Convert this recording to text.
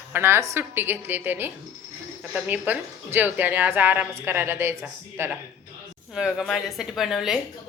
पण आज सुट्टी घेतली त्यांनी. आता मी पण जेवते आणि आज आरामच करायला द्यायचा त्याला. बघा, माझ्यासाठी बनवले.